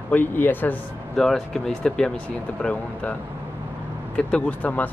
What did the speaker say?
Oye, y esa es, ahora sí que me diste pie a mi siguiente pregunta. ¿Qué te gusta más?